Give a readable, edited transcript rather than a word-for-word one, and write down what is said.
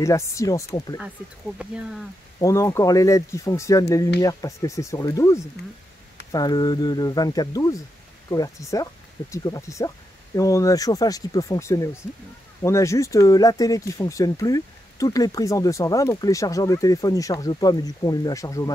Et là, silence complet. Ah, c'est trop bien. On a encore les LED qui fonctionnent, les lumières, parce que c'est sur le 12. Enfin, le 24-12 convertisseur, le petit convertisseur. Et on a le chauffage qui peut fonctionner aussi. On a juste la télé qui fonctionne plus, toutes les prises en 220, donc les chargeurs de téléphone, ils chargent pas, mais du coup, on les met à charger au